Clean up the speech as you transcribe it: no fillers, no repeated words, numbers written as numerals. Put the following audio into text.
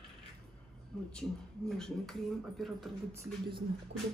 Очень нежный крем. Оператор, будьте любезны. Куда?